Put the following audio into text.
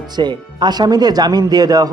হচ্ছে। আসামিদের জামিন দিয়ে দেওয়া।